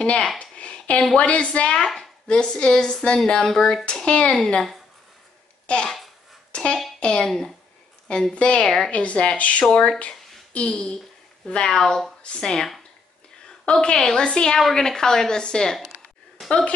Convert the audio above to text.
Connect. And what is that? This is the number 10. 10. And there is that short E vowel sound. Okay, let's see how we're going to color this in. Okay.